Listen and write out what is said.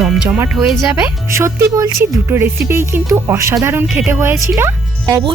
জমজমাট হয়ে যাবে। সত্যি বলছি, দুটো রেসিপিই কিন্তু অসাধারণ খেতে হয়েছিল।